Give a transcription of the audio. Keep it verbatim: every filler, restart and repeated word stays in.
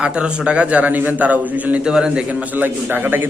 আঠারোশো টাকা। যারা নেবেন তারা অবশ্যই নিতে পারেন। দেখেন মাশাআল্লাহ, একটু টাকাটাকি।